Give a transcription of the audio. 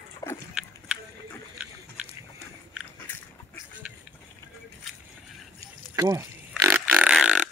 Come on.